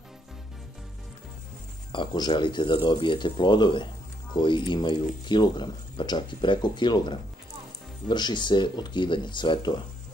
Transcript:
Ako želite da dobijete plodove koji imaju kilogram, pa čak i preko kilogram, vrši se otkidanje cvetova.